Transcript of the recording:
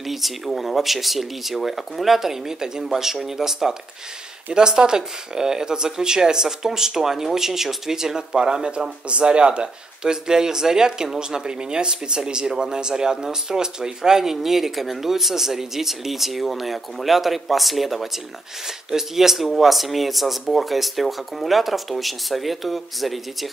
Литий-ионы, вообще все литиевые аккумуляторы имеют один большой недостаток. Недостаток этот заключается в том, что они очень чувствительны к параметрам заряда. То есть для их зарядки нужно применять специализированное зарядное устройство, и крайне не рекомендуется зарядить литий-ионные аккумуляторы последовательно. То есть если у вас имеется сборка из трех аккумуляторов, то очень советую зарядить их.